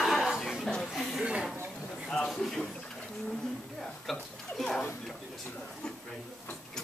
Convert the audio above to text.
Ready?